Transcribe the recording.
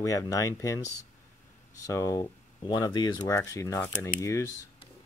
We have 9 pins, so one of these we're actually not going to use.